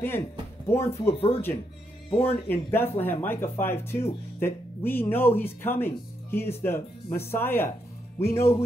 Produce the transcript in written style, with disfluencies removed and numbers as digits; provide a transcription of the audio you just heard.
In, born through a virgin, born in Bethlehem, Micah 5:2, that we know he's coming. He is the Messiah. We know who